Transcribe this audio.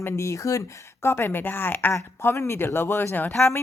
มันดีขึ้นก็เป็นไปได้อะเพราะมันมี The Lovers เนอะถ้าไม่